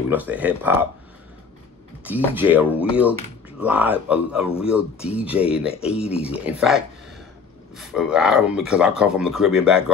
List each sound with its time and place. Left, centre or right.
0.1 s speech: centre
2.0 s speech: centre
6.1 s speech: centre
6.4 s speech: centre